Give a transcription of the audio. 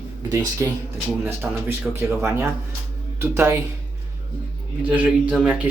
Gdyńskiej, to główne stanowisko kierowania. Tutaj widzę, że idą jakieś